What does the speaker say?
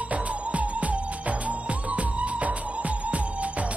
(no speech)